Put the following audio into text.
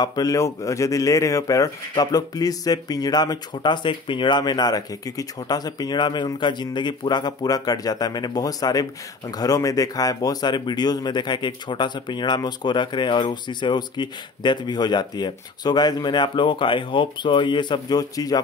आप लोग यदि ले रहे हो पैरोट तो आप लोग प्लीज़ से पिंजड़ा में, छोटा सा एक पिंजड़ा में ना रखें, क्योंकि छोटा सा पिंजड़ा में उनका ज़िंदगी पूरा का पूरा कट जाता है। मैंने बहुत सारे घरों में देखा है, बहुत सारे वीडियोज़ में देखा है कि एक छोटा सा पिंजड़ा में उसको रख रहे हैं और उसी से उसकी डेथ भी हो जाती है। सो गाइज मैंने आप लोगों का I hope so ये सब जो चीज़ आप